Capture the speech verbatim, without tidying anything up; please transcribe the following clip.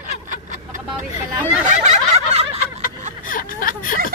Makabawi ka lang.